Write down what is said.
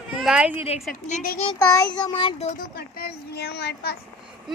Guys ये देख सकते हैं, ये देखिए गाइस हमारे दो दो कटर्स भी हैं हमारे पास।